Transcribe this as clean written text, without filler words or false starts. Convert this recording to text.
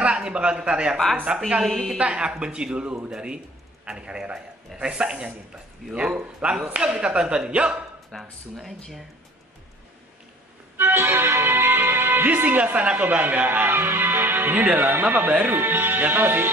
Nih bakal kita reaksi. Pasti. Tapi kali ini kita Aku Benci dulu dari Aneka Rera ya. Yes. Reza yang nyanyiin pasti. Yuk, ya. Langsung kita tontonin. Yuk. Langsung aja. Di Singgasana Kebanggaan. Ini udah lama apa baru? Nggak tahu sih.